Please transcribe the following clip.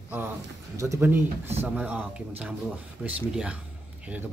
जति पनि समाज, के भन्छ, हाम्रो प्रेस मिडिया हेरेर।